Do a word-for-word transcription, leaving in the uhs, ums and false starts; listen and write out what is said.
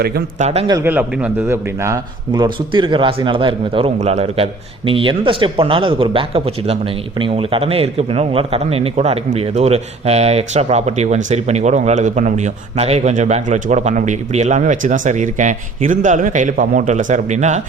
வரைக்கும் தடங்கல்கள் அப்படின்னு வந்தது அப்படின்னா உங்களோட சுற்றி இருக்கிற ராசினால தான் இருக்குமே தவிர உங்களால் இருக்காது. நீங்கள் எந்த ஸ்டெப் பண்ணாலும் அதுக்கு ஒரு பேக்கப் வச்சுட்டு தான் பண்ணுவீங்க. இப்போ நீங்கள் உங்களுக்கு கடனே இருக்குது அப்படின்னா உங்களால் கடன் என்னைக்கு கூட அடைக்க முடியும். ஏதோ ஒரு எக்ஸ்ட்ரா ப்ராப்பர்ட்டியை கொஞ்சம் சரி பண்ணி கூட உங்களால் இது பண்ண முடியும். நகையை கொஞ்சம் பேங்க்கில் வச்சு கூட பண்ண முடியும். இப்படி எல்லாமே வச்சு தான் சார் இருக்கேன், இருந்தாலுமே கையில் இப்போ அமௌண்ட் இல்லை சார் அப்படின்னா.